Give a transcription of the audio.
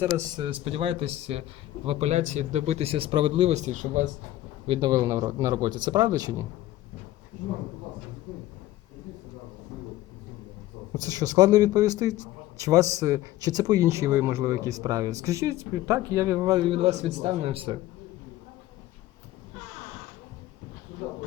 Зараз сподіваєтесь в апеляції добитися справедливості, щоб вас відновили на роботі. Це правда чи ні? Ну, це що, складно відповісти? Чи це по іншій ви, можливо, якійсь справі? Скажіть, так, я від вас відстану і все.